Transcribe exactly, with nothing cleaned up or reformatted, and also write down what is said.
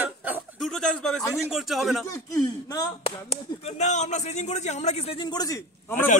দুটো চান্স পাবে, স্লেজিং করতে হবে না। না না, আমরা স্লেজিং করেছি, আমরা কি স্লেজিং করেছি? আমরা।